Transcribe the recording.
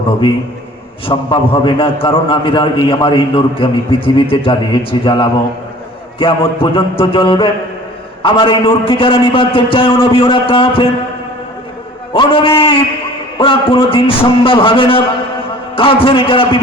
নবী, সম্ভব হবে না, কারণ আমি আমার এই নূরকে আমি পৃথিবীতে জ্বালিয়েছি, জ্বালাবো, কিয়ামত পর্যন্ত জ্বলবে। আমার এই নূরকে যারা নিভাতে চায় ও নবী, ওরা কাফের। ও নবী, ওরা কোনোদিন সম্ভব হবে না। কাফের যারা।